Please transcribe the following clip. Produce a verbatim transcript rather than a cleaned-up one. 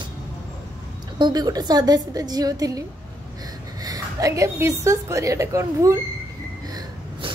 ମୁଁ ବି ଗୋଟେ ସାଧା ସିଧା ଝିଅ ଥିଲି ଆଜ୍ଞା। ବିଶ୍ୱାସ କରିବାଟା କ'ଣ ଭୁଲ?